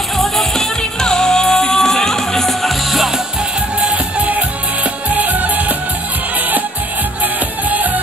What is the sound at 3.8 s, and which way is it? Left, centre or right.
Music, right.